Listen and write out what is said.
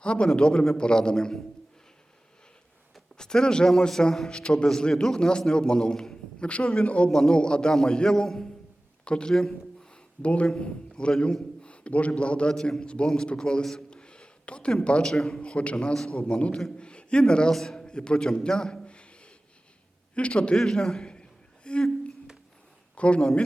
Або недобрими порадами. Стережемося, щоб злий дух нас не обманув. Якщо він обманув Адама і Єву, котрі були в раю Божій благодаті, з Богом спілкувалися, то тим паче хоче нас обманути і не раз, і протягом дня, і щотижня, і кожного місяця.